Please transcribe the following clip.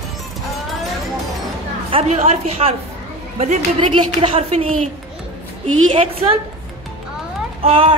قبل ال R في حرف، بدب برجلي كده حرفين إيه؟ E. Excellent. R.